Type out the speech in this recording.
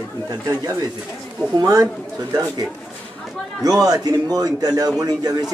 Intaltan jabeesse ufumaan soddaan kee yoo atin immoo intala waliin jabeesse.